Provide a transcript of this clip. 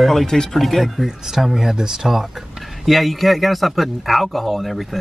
Probably tastes pretty good. It's time we had this talk. Yeah, you got to stop putting alcohol in everything.